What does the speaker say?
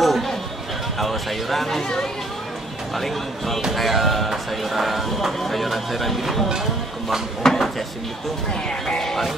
Kalau sayuran paling kalau kayak sayuran gitu, kembang kol, cesim gitu paling.